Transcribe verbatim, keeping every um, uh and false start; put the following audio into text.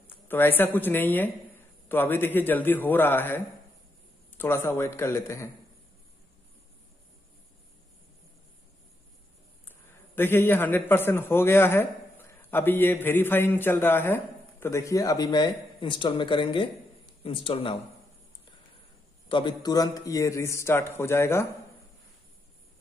तो ऐसा कुछ नहीं है। तो अभी देखिए जल्दी हो रहा है, थोड़ा सा वेट कर लेते हैं। देखिए ये हंड्रेड परसेंट हो गया है। अभी ये वेरीफाइंग चल रहा है। तो देखिए अभी मैं इंस्टॉल में करेंगे, इंस्टॉल now. तो अभी तुरंत ये रिस्टार्ट हो जाएगा।